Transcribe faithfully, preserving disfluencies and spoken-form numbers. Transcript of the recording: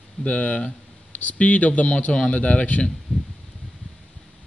the speed of the motor and the direction.